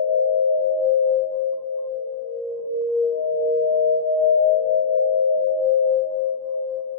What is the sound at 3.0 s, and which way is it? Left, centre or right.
Singing bowl, left.